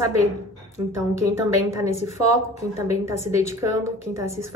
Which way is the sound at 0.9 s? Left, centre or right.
Centre.